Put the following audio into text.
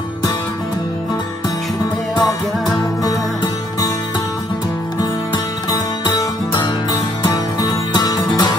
Tushunmay olganda.